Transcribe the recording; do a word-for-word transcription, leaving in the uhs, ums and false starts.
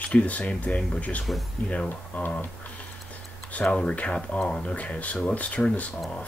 Just do the same thing, but just with, you know, um, salary cap on. Okay, so let's turn this off.